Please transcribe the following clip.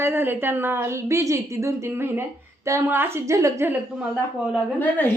काय झाले त्यांना बिजी ती 2-3 महिने, त्यामुळे अशी झलक झलक तुम्हाला दाखवावं लागेल. नाही नाही.